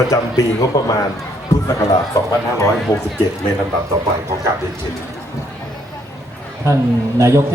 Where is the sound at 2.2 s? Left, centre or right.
Left.